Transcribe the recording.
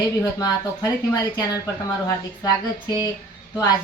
જય વિહોતમાં. તો ફરીથી મારી ચેનલ પર તમારું હાર્દિક સ્વાગત છે. તો આજે